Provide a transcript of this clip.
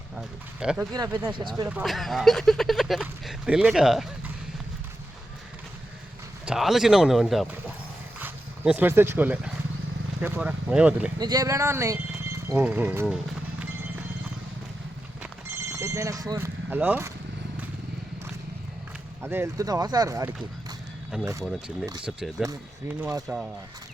తొక్కిరా పెద్ద చచ్చిపోయిన పాపం. తెలియక చాలా చిన్నగా ఉన్నాయి అంటే అప్పుడు. నేను స్పెట్స్ తెచ్చుకోలే. చెప్పోరా. ఏమొద్దులే. నీ జేబులోనే ఉన్నాయి. పెద్ద ఫోన్. హలో, అదే వెళ్తున్నావా సార్ ఆడికి? అన్నయ్య ఫోన్ వచ్చింది, డిస్టర్బ్ చేయొద్దు. శ్రీనివాస.